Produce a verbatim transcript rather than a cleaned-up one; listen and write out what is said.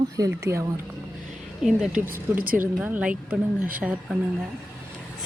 ஹெல்த்தியாகவும் இருக்கும். இந்த டிப்ஸ் பிடிச்சிருந்தால் லைக் பண்ணுங்கள், ஷேர் பண்ணுங்கள்.